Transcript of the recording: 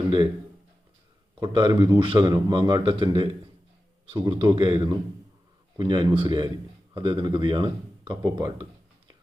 കൊട്ടാരം വിദൂഷകനും മങ്ങാട്ടച്ചന്റെ സുഹൃത്തുമൊക്കെ ആയിരുന്നു കുഞ്ഞാൻ മുസ്ലിയാരി. അദ്ദേഹത്തിന്റെ കൃതിയാണ് കപ്പപ്പാട്ട്.